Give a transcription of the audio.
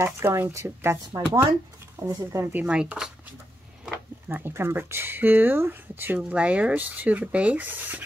That's my one, and this is going to be my number two, the two layers to the base.